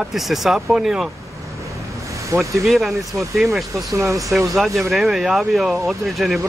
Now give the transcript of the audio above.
Se saponio. Motivirani smo time što su nam se u zadnje vrijeme javio određeni broj.